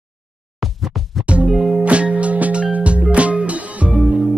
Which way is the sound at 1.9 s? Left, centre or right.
Right.